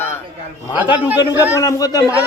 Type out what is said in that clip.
মাথা ঢুকে ঢুকে প্রণাম করতে।